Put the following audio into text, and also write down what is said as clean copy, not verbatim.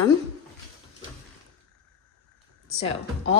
So all